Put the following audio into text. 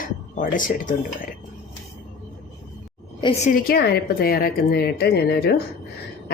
ഉടച്ചെടുത്തുകൊണ്ട് വരാം. എരിശ്ശേരിക്ക് അരപ്പ് തയ്യാറാക്കുന്നതായിട്ട് ഞാനൊരു